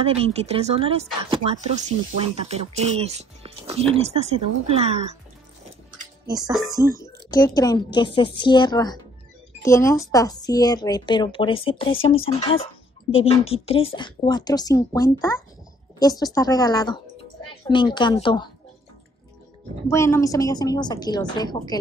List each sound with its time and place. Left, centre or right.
0.0 s speech: right
6.2 s speech: centre
7.3 s speech: centre
19.9 s speech: centre